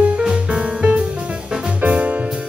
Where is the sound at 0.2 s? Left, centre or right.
Right.